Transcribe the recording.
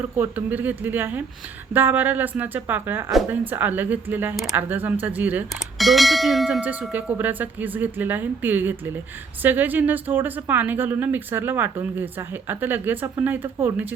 कोथिंबीर घेतलेली आहे, 10-12 लसणाच्या पाकळ्या, अर्धा इंच आलं घेतलेलं आहे, अर्धा चमचा जिरं, 2 ते 3 चमचे सुक्या खोबऱ्याचा किस घेतलेला आहे आणि तीळ घेतलेले आहे. सगळे जिन्नस थोडंसं पाणी घालून ना मिक्सरला वाटून घ्यायचं आहे. आता लगेच आपण ना इथं फोडणीची.